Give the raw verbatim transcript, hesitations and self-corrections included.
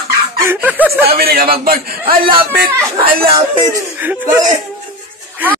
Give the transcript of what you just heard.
Sabi ni Kabagbag, ang lapit! Ang lapit! Bakit?